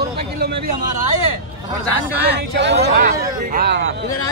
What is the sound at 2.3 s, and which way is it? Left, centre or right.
Speech, right.